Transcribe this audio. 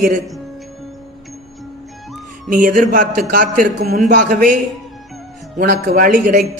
இரு. நீ எதிர்பார்த்து காத்திருக்கும் முன்பாகவே உனக்கு வழி கிடைத்து.